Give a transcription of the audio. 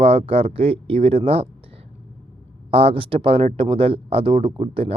വിഭാഗക്കാർക്ക് ഈ വരുന്ന ആഗസ്റ്റ് 18 മുതൽ അതോടുകൂടി തന്നെ.